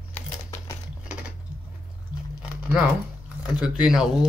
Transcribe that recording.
Now, onto the now.